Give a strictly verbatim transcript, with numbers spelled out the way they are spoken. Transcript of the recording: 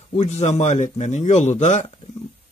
Ucuza mal etmenin yolu da